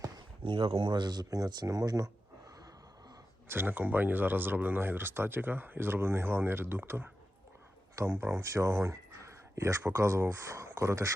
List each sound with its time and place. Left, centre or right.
0.4 s speech: right
3.5 s speech: right